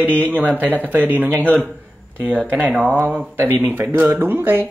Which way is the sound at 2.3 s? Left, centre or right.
Right.